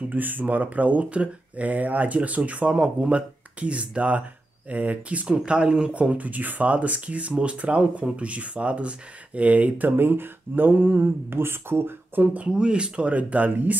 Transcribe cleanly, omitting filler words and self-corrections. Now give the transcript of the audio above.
Tudo isso de uma hora para outra. A direção de forma alguma quis contar ali um conto de fadas, quis mostrar um conto de fadas, e também não buscou concluir a história da Liz.